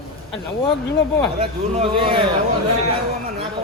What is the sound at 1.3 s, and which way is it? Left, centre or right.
Speech, centre.